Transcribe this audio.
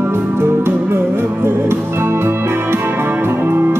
Memphis.